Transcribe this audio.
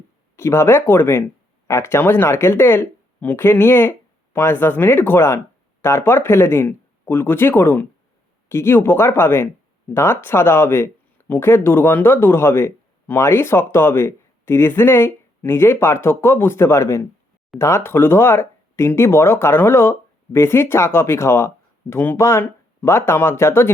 কিভাবে করবেন? 1 চামচ নারকেল তেল মুখে নিয়ে 5-10 মিনিট ঘোরান, তারপর ফেলে দিন, কুলকুচি করুন। কী কী উপকার পাবেন? দাঁত সাদা হবে, মুখের দুর্গন্ধ দূর হবে, মাড়ি শক্ত হবে। 30 দিনেই নিজেই পার্থক্য বুঝতে পারবেন। দাঁত হলুদ হওয়ার তিনটি বড় কারণ হলো বেশি চা কফি খাওয়া, ধূমপান বা তামাকজাত।